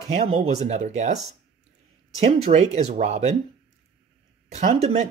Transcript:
Hamill was another guess. Tim Drake as Robin. Condiment